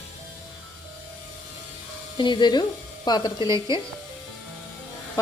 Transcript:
ഇനി ഇതൊരു പാത്രത്തിലേക്ക്.